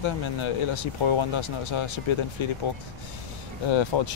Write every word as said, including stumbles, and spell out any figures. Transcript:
Men øh, ellers i prøverunder og sådan noget, så, så bliver den flittigt brugt øh, for at.